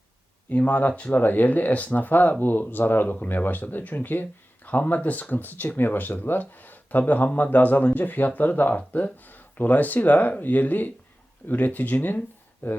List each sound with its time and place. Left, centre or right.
0.5 s speech: left